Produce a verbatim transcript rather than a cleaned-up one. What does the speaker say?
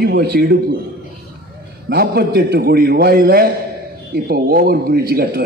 போச்சு இடுப்பு. நாற்பத்தெட்டு கோடி ரூபாயில இப்போ ஓவர் பிரிட்ஜ் கட்டுற.